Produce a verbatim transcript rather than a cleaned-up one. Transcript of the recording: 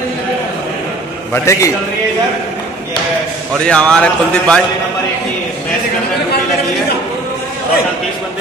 भट्टे की। और ये हमारे कुलदीप भाई।